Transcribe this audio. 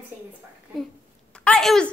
Saying this part, okay? It was.